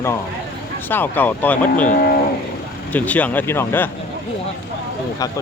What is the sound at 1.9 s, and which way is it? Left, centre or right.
Speech, left.